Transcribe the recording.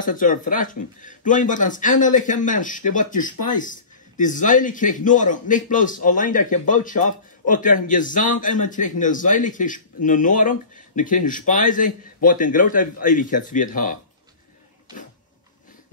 Es daut soo erfreschend. Doaromm woat ons ennalicha Mensch, dee woat jespeist. De Seel kjricht Noarunk, nich bloos auleen derch de Bootschoft, uk derch dän Jesank, eemol kjricht eene Seel, kjricht eene Noarunk, dee kjricht eene Speise, waut een grooten Eewichkjeitswieet haft.